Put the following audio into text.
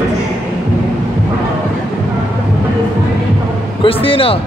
Christina.